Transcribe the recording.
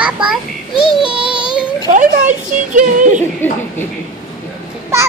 Bye bye. Bye bye, CJ. Bye.